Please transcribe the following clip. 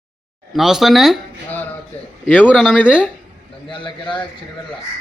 నమస్తే అండి. నమస్తే. ఏ ఊరు అన్న మీది? నంద్యాల దగ్గర చిరువెల్ల.